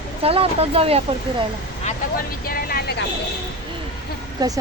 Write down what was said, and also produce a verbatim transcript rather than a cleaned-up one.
चला, आता जाऊया आपण फिरायला. आता पण विचारायला आलं का? कशा?